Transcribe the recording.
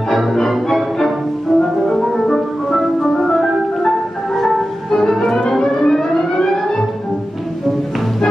(no speech)